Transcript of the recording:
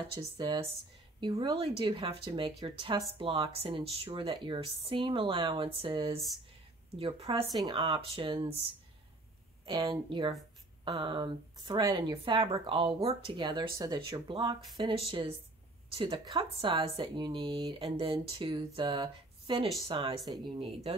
Such as this, you really do have to make your test blocks and ensure that your seam allowances, your pressing options, and your thread and your fabric all work together so that your block finishes to the cut size that you need and then to the finish size that you need.